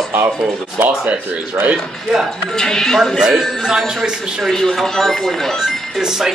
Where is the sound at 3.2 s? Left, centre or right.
Centre.